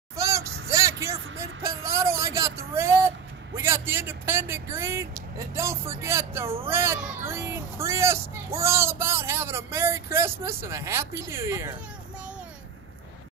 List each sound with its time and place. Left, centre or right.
0.1 s vehicle: centre
1.6 s a sound: centre
3.5 s speech: centre